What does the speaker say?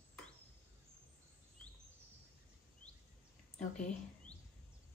Okay.